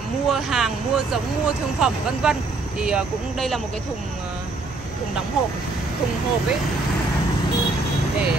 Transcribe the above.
Mua hàng, mua giống, mua thương phẩm vân vân. Thì cũng đây là một cái thùng đóng hộp, thùng hộp ấy để.